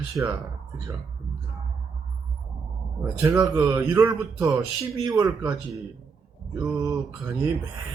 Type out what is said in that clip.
하셔야 되리라 봅니다. 제가 그 1월부터 12월까지 쭉 가니.